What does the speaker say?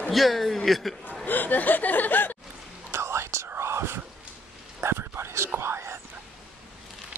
Yay! The lights are off. Everybody's quiet.